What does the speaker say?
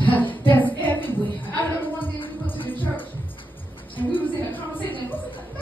That's everywhere. I remember one day we went to the church and we was in a conversation. What's it?